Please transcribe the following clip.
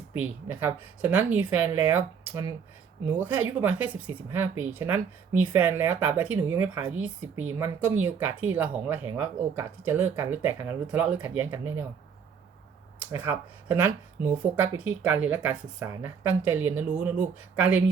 ปีนะครับ ฉะนั้นมีแฟนแล้วมันหนูก็แค่อายุประมาณแค่ 14-15 ปี ฉะนั้นมีแฟนแล้วตราบใดที่หนูยังไม่ผ่านอายุ20 ปี มันก็มีโอกาสที่ระหองระแหงและโอกาสที่จะเลิกกันหรือแตกหักกันหรือทะเลาะหรือขัดแย้งกันแน่นอน นะครับ ฉะนั้นหนูโฟกัสไปที่การเรียนและการศึกษานะ ตั้งใจเรียนนะรู้นะลูก การเรียนมี